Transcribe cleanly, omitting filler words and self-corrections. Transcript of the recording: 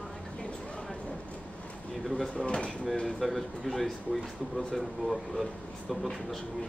Kliničku komerciju. I druga sprawa, musimy zagrać powyżej swoich 100%, bo akurat 100% naszych umiejętności.